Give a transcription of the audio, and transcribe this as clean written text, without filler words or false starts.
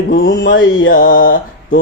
ঘুমাইয়া।